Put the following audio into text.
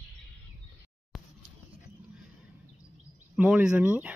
Bon les amis,